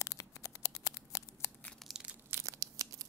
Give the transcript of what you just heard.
(no speech)